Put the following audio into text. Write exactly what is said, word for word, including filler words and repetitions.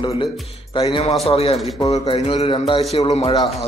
കഴിഞ്ഞ മാസം അറിയാം, ഇപ്പോൾ കഴിഞ്ഞ ഒരു രണ്ടാഴ്ചയുള്ളൂ മഴ.